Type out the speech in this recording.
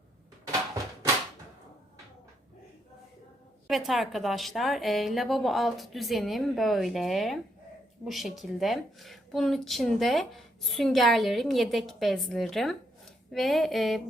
Evet arkadaşlar, lavabo altı düzenim böyle bu şekilde. Bunun içinde süngerlerim, yedek bezlerim ve